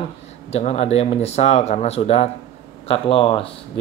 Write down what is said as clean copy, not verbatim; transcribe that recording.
Jangan ada yang menyesal karena sudah cut loss.